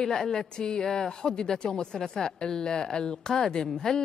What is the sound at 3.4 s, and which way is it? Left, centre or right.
Speech, centre.